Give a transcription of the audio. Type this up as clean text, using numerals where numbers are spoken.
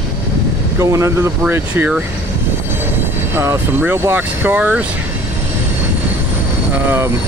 Going under the bridge here. Some railbox cars.